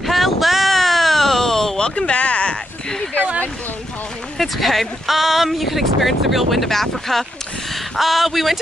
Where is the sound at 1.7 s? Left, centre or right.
Left.